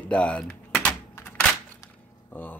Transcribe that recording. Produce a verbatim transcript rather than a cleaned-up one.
Died. Um,